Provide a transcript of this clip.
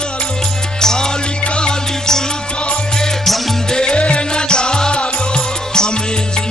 काली काली जुल्फों के फंदे न डालो। हमें।